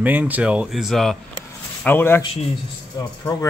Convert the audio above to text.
Mainsail is I would actually program.